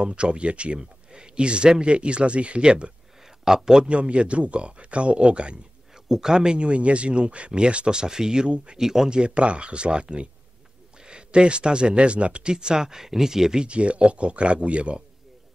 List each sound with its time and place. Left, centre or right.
0.0 s speech: right
3.4 s speech: centre
3.8 s speech: right
6.0 s speech: centre
9.1 s speech: right
13.7 s speech: right